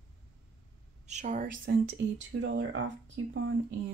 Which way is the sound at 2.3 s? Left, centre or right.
Right.